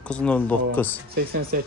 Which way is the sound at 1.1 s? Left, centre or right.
Right.